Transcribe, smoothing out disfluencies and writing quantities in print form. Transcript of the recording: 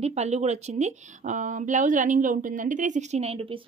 పళ్ళు కూడా వచ్చింది. బ్లౌజ్ రన్నింగ్లో ఉంటుందండి. 369 రూపీస్.